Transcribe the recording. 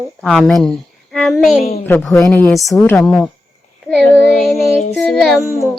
Amen. ఆమేన్. ప్రభు అయిన యేసు రమ్ము. ప్రభువైన యేసు రమ్ము.